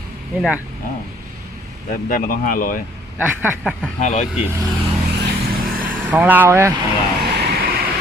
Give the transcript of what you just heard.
นี่นะ ได้มาต้อง500 500 กีบ ของเราเนี่ย ของเรา